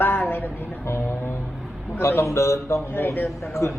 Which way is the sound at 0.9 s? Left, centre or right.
Left.